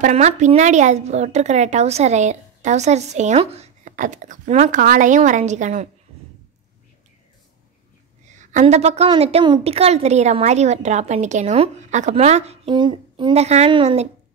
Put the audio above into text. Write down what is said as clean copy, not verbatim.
அப்புறமா பின்னாடி அது போட்டிருக்கிற டவுசர்ஸையும் அதுக்கப்புறமா காலையும் வரைஞ்சிக்கணும். அந்த பக்கம் வந்துட்டு முட்டிக்கால் தெரிகிற மாதிரி ட்ரா பண்ணிக்கணும். அதுக்கப்புறமா இந்த ஹேண்ட் வந்து.